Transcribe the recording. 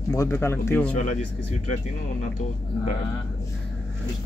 बहुत बेकार लगती है वो। बीच वाला जिसकी सीट रहती है ना, वो ना तो। हाँ।